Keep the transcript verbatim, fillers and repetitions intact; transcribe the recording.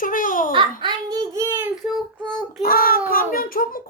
Duruyor. Anneciğim çok korkuyorum. Aa, kamyon çok mu